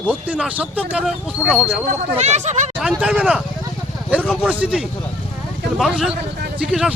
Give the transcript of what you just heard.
ভর্তি না সত্ত্বেও কেন পোস্টমর্টম হবে? আমার বক্তব্য আনতে পারবে না এরকম পরিস্থিতি, তাহলে মানুষের চিকিৎসা।